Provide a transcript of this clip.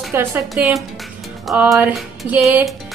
कर सकते हैं। और ये।